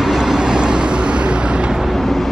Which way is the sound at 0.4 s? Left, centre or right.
Right.